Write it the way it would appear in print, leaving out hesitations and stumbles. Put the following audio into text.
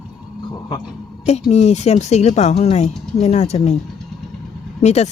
เอ๊ะ มีเซียมซีหรือเปล่าข้างใน ไม่น่าจะมี มีแต่